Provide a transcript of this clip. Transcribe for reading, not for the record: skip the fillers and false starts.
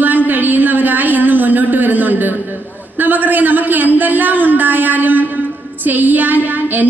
കഴിയുന്നവരായി ഇന്ന് മുന്നോട്ട് വരുന്നുണ്ട്. നമുക്കറിയാം, നമുക്ക് എന്തെല്ലാം ഉണ്ടായാലും ചെയ്യാൻ.